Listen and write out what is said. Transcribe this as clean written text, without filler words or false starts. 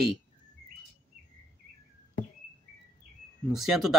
No centro da